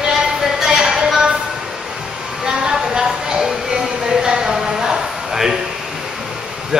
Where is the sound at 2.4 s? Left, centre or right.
Right.